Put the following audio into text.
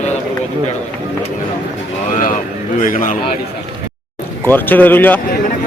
കുറച്ച് തരില്ല.